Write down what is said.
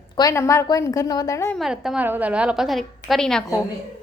કોઈને મારે કોઈને ઘરનો વદાડ નહીં, મારે તમારો વદાડો. હાલો, પથારી કરી નાખો.